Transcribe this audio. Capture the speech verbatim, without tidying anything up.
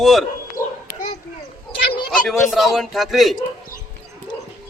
वर अभिमान रावण ठाकरे.